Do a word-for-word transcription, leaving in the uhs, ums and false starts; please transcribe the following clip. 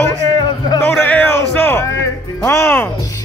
Throw the L's up. Huh?